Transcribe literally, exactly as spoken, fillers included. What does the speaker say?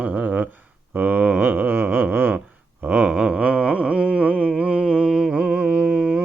ఆ, ఆ.